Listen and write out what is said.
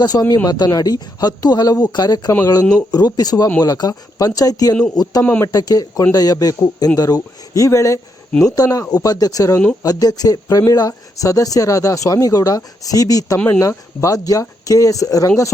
ರಂಗಸ್ವಾಮಿ ಮಾತನಾಡಿ, 10 ಹಲವು ಕಾರ್ಯಕ್ರಮಗಳನ್ನು ರೂಪಿಸುವ ಮೂಲಕ ಪಂಚಾಯಿತಿಯನ್ನು ಉತ್ತಮ ಮಟ್ಟಕ್ಕೆ ಕೊಂಡೊಯ್ಯಬೇಕು ಎಂದರು. ಈ ವೇಳೆ ನೂತನ ಉಪಾಧ್ಯಕ್ಷರನ್ನು ಅಧ್ಯಕ್ಷೆ ಪ್ರಮೀಳಾ, ಸದಸ್ಯರಾದ ಸ್ವಾಮಿಗೌಡ, ಸಿಬಿ ತಮ್ಮಣ್ಣ, ಭಾಗ್ಯ, ಕೆಎಸ್ ರಂಗಸ್ವಾಮಿ.